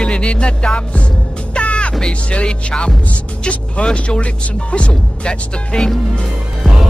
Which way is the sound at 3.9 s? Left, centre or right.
Left.